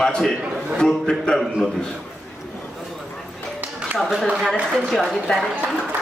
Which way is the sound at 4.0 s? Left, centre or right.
Centre.